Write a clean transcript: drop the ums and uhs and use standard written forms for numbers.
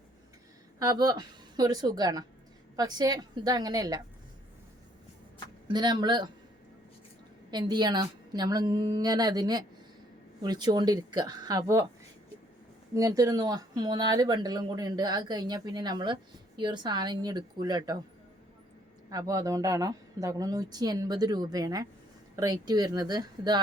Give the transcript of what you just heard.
അപ്പോൾ ഒരു സുഖമാണ്. പക്ഷേ ഇതങ്ങനെയല്ല. ഇത് നമ്മൾ എന്ത് ചെയ്യണം, നമ്മളിങ്ങനെ അതിന് വിളിച്ചുകൊണ്ടിരിക്കുക. അപ്പോൾ ഇങ്ങനത്തെ ഒരു മൂന്നാല് ബണ്ടിലും കൂടി ഉണ്ട്. അത് കഴിഞ്ഞാൽ പിന്നെ നമ്മൾ ഈ ഒരു സാധനം ഇനി എടുക്കൂല കേട്ടോ. അപ്പോൾ അതുകൊണ്ടാണ് ഇതാക്കണം. 180 രൂപയാണ് റേറ്റ് വരുന്നത്. ഇത്.